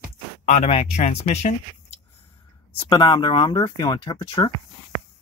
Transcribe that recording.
Automatic transmission, speedometer, fuel and temperature.